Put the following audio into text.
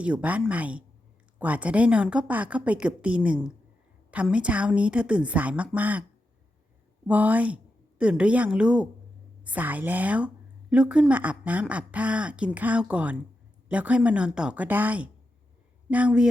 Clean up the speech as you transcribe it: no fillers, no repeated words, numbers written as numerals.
อยู่บ้านใหม่ กว่าจะได้นอนก็ปาเข้าไปเกือบตีหนึ่งทำให้เช้านี้เธอตื่นสายมากๆ บอย ตื่นหรือยังลูก สายแล้ว ลุกขึ้นมาอาบน้ำอาบท่ากินข้าวก่อน แล้วค่อยมานอนต่อก็ได้ นางวี